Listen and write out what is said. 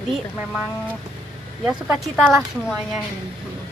Jadi memang ya sukacita lah semuanya ini.